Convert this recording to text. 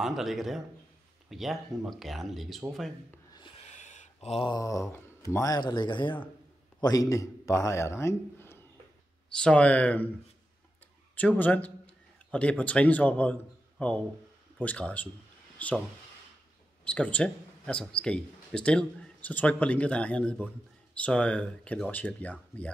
Der ligger der. Og ja, hun må gerne ligge i sofaen. Og Maja, der ligger her. Og egentlig bare er der, ikke? Så 20%, og det er på træningsophold og på skræddersyet. Så skal du til, altså skal I bestille, så tryk på linket, der er hernede i bunden, så kan vi også hjælpe jer med jer.